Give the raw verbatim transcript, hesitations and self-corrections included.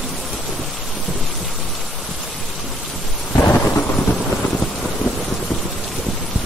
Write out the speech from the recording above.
(no speech)